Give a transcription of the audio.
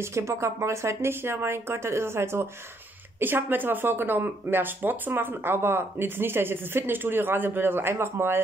Ich keinen Bock habe, mache ich es halt nicht. Ja, mein Gott, dann ist es halt so. Ich habe mir zwar vorgenommen, mehr Sport zu machen, aber jetzt nicht, dass ich jetzt ins Fitnessstudio rase, sondern einfach mal.